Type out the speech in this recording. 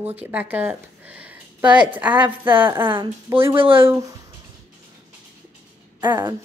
Look it back up. But I have the Blue Willow.